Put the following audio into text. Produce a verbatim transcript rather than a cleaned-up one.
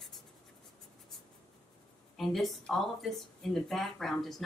And this, all of this in the background does not.